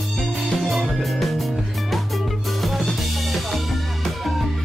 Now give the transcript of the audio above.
Oh, look at that.